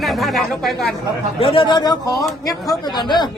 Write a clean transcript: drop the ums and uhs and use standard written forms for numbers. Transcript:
นั่นพาดันลงไปก่อน เดี๋ยว ขอเงียบเข้าไปก่อนเด้อ.